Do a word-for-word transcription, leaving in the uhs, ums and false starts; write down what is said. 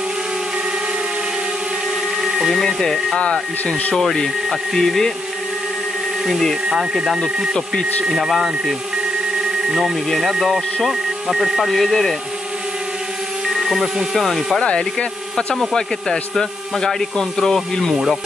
Ovviamente ha i sensori attivi, quindi anche dando tutto pitch in avanti non mi viene addosso, ma per farvi vedere come funzionano i paraeliche facciamo qualche test magari contro il muro.